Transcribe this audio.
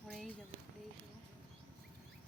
পড়েই যাবো, পড়েই যাবো।